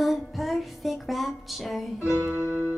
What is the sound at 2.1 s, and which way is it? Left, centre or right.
Music, centre.